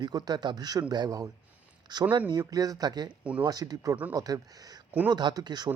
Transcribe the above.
করতে হয় তা ভীষণ ব্যয়বহুল। সোনার নিউক্লিয়াসে থাকে 79টি প্রোটন, অতএব কোনো ধাতুকে সোনা।